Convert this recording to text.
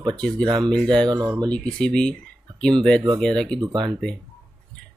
25 ग्राम मिल जाएगा नॉर्मली किसी भी हकीम वैद्य वगैरह की दुकान पे।